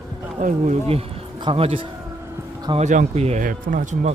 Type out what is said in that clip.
아이고, 여기 강아지 안고 예쁜 아줌마.